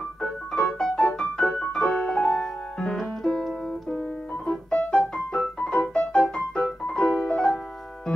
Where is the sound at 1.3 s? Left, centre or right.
Centre.